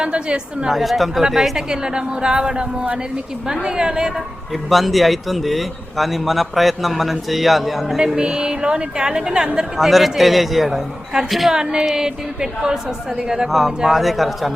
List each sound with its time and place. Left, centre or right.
0.0 s a woman's voice: centre
0.7 s a man's voice: centre
4.7 s a man's voice: centre
7.9 s a woman's voice: centre
11.5 s a woman's voice: centre